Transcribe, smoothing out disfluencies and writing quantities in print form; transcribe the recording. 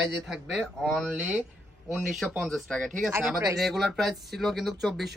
প্রাইসে থাকবে অনলি 1950 টাকা, ঠিক আছে? আমাদের রেগুলার প্রাইস ছিল কিন্তু 2400।